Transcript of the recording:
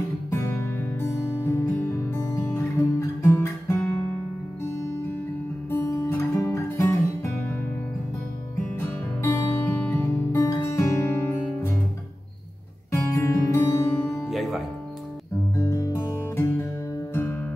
E aí vai.